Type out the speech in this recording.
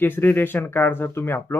केसरी ration card जर तुम्ही upload.